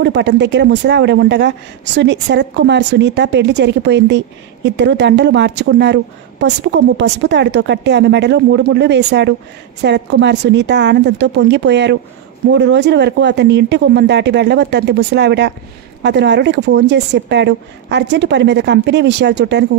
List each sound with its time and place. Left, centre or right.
0.0 s speech: right